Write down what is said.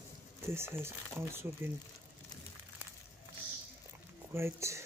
This has also been quite.